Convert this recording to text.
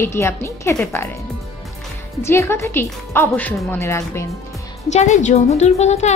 এটি আপনি খেতে পারেন। যে কথাটি অবশ্যই মনে রাখবেন, যাদের যৌন দুর্বলতা।